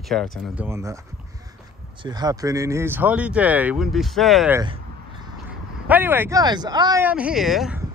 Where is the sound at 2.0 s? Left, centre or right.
Centre.